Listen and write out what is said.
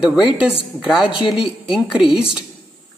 The weight is gradually increased.